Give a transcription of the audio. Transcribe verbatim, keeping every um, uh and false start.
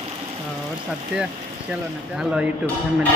વરસાદ છે છેલ્લો ને. હાલો યુટ્યુબ ફેમિલી.